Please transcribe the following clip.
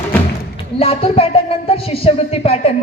Latur pattern नंतर शिष्यवृत्ती pattern.